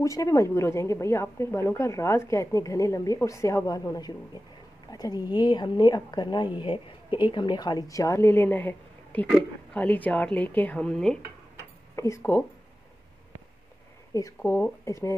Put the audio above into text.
पूछने पे मजबूर हो जाएंगे, भाई आपके बालों का राज क्या, इतने घने लंबे और स्याह बाल होना शुरू हो गए। अच्छा जी, ये हमने अब करना ये है कि एक हमने खाली जार ले लेना है, ठीक है। खाली जार लेके हमने इसको इसमें।